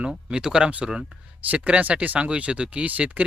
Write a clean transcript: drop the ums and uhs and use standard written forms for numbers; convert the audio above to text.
मी तुकाराम सुरण शेतकऱ्यांसाठी सांगू इच्छितो की शेतकरी.